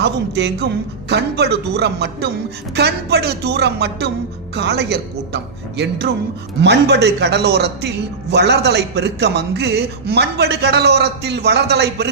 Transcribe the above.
யாவும் தேங்கும் கண்படு தூரம் மட்டும், கண்படு தூரம் மட்டும் காளையர் கூட்டம் என்றும் மண்படு கடலோரத்தில் வளர்தலை பெருக்கமங்கு, மண்படு கடலோரத்தில் வளர்தலை.